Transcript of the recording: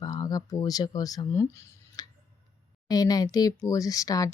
బాగా పూజ కోసము. నేనైతే ఈ పూజ స్టార్ట్.